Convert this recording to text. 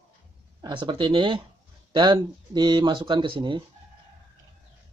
Nah, seperti ini, dan dimasukkan ke sini.